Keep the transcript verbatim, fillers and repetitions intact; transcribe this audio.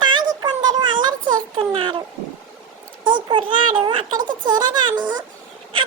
తాగి కొందరు అల్లరి చేస్తున్నారు. ఈ కుర్రాడు అక్కడికి చేరగానే.